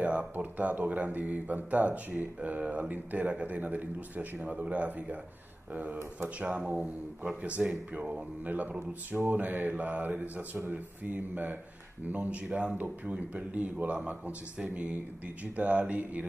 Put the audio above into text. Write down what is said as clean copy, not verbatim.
Ha portato grandi vantaggi all'intera catena dell'industria cinematografica. Facciamo qualche esempio: nella produzione e la realizzazione del film, non girando più in pellicola ma con sistemi digitali, i